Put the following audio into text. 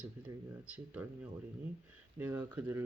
비둘기같이 떨며 오리니 내가 그들을.